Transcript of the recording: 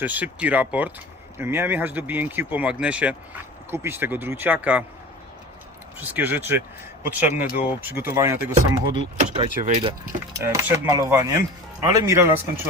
Szybki raport. Miałem jechać do B&Q po magnesie, kupić tego druciaka, wszystkie rzeczy potrzebne do przygotowania tego samochodu. Czekajcie, wejdę przed malowaniem. Ale Mirela skończyła.